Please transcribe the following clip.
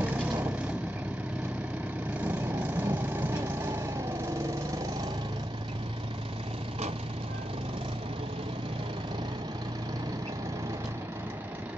(no speech)